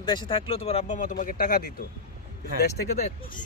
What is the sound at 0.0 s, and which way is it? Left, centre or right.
Speech, centre.